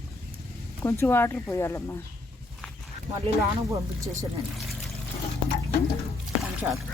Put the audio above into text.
కొంచెం వాటర్ పోయాలమ్మా. మళ్ళీ లోనకు పంపించేసానండి. కొంచెం.